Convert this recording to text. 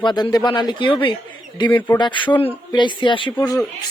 উপাদান দিয়ে বানালে কি হবে, ডিমের প্রোডাকশন প্রায় 86।